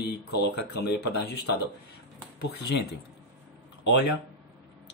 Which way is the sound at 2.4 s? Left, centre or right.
Left.